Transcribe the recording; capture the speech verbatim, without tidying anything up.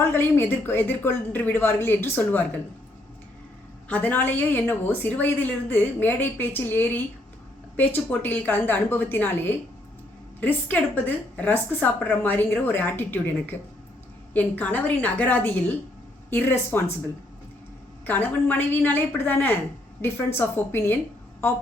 சவால்களையும் எதிர்கொ எதிர்கொண்டு விடுவார்கள் என்று சொல்வார்கள். அதனாலேயோ என்னவோ, சிறுவயதிலிருந்து மேடை பேச்சில் ஏறி பேச்சு போட்டியில் கலந்த அனுபவத்தினாலே ரிஸ்க் எடுப்பது ரஸ்க் சாப்பிட்ற மாதிரிங்கிற ஒரு ஆட்டிடியூட் எனக்கு. என் கணவரின் அகராதியில் இர்ரெஸ்பான்சிபிள். கணவன் மனைவினாலே இப்படி தானே, difference of opinion.